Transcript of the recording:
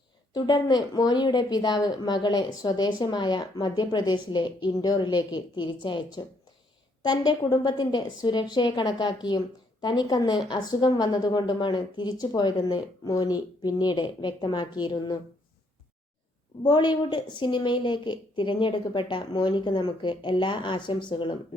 തുടർന്ന് മോനിയുടെ പിതാവ് മകളെ സ്വദേശമായ മധ്യപ്രദേശിലെ ഇൻഡോറിലേക്ക് തിരിച്ചയച്ചു. തന്റെ കുടുംബത്തിന്റെ സുരക്ഷയെ കണക്കാക്കിയും തനിക്കന്ന് അസുഖം വന്നതുകൊണ്ടുമാണ് തിരിച്ചു പോയതെന്ന് മോനി പിന്നീട് വ്യക്തമാക്കിയിരുന്നു. ബോളിവുഡ് സിനിമയിലേക്ക് തിരഞ്ഞെടുക്കപ്പെട്ട മോനിക്ക് നമുക്ക് എല്ലാ ആശംസകളും.